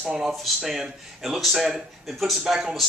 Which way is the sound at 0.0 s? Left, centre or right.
Centre.